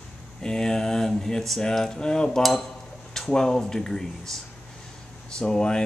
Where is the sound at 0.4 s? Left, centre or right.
Centre.